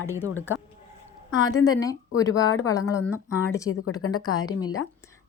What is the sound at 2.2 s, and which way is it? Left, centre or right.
A woman's voice, centre.